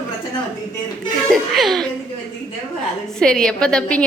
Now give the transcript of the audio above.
பிரச்சனை வந்துக்கிட்டே இருக்கு. வச்சுக்கிட்டே அது. சரி, எப்போ தப்பீங்க?